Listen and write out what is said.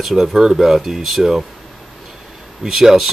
That's what I've heard about these, so we shall see.